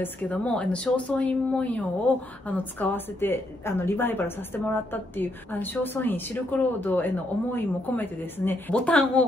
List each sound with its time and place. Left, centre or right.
0.0 s speech: centre